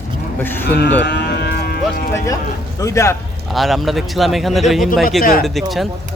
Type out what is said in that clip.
বেশ সুন্দর। আর আমরা দেখছিলাম এখানে রহিম ভাইকে গরুটি দেখছেন।